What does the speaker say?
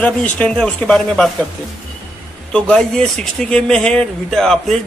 भी स्ट्रेंथ है उसके बारे में बात करते हैं। तो गाइस ये 60K में है, अपरेज।